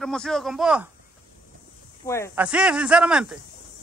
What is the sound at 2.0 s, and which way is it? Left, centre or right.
Speech, centre.